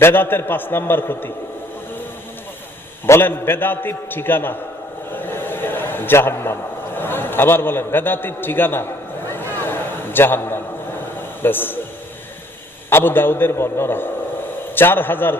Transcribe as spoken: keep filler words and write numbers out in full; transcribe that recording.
বেদাতের পাঁচ নাম্বার ক্ষতি। বলেন, বেদাতির ঠিকানা জাহান্নাম। আবার বলেন, বেদাতির ঠিকানা জাহান্নাম। ব্যাস। আবু দাউদের বর্ণনা চার হাজার।